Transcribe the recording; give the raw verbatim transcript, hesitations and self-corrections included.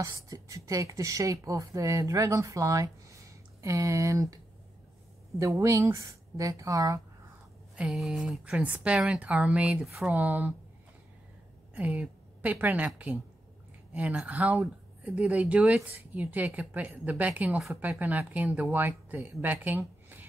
To take the shape of the dragonfly, and the wings that are uh, transparent are made from a paper napkin. And how did I do it? You take a, the backing of a paper napkin, the white backing,